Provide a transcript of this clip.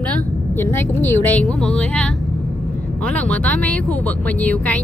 Đó, nhìn thấy cũng nhiều đèn quá mọi người ha. Mỗi lần mà tới mấy khu vực mà nhiều cây.